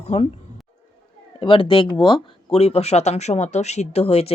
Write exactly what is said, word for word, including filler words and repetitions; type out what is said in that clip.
এখন এবার দেখব কুড়ি শতাংশ মতো সিদ্ধ হয়েছে।